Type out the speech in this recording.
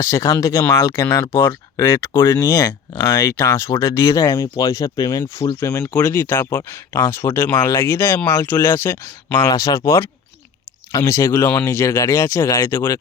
সেখান থেকে মাল কেনার পর রেট করে নিয়ে এই ট্রান্সপোর্টে দিয়ে দেয়। আমি পয়সা payment, full payment করে দিই, তারপর ট্রান্সপোর্টে মাল লাগিয়ে দেয়, মাল চলে আসে। মাল আসার পর আমি সেগুলো আমার নিজের গাড়ি আছে, গাড়িতে করে।